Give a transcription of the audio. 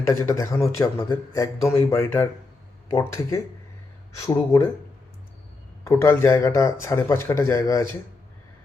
এটা যেটা দেখানো হচ্ছে আপনাদের, একদম এই বাড়িটার পর থেকে শুরু করে টোটাল জায়গাটা 5.5 কাঠা জায়গা আছে।